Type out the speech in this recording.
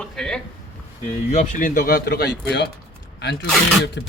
예, 유압 실린더가 들어가 있고요. 안쪽에 이렇게.